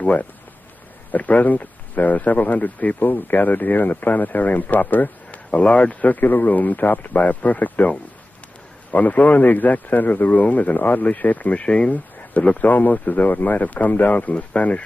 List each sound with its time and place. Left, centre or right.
0.0 s speech: left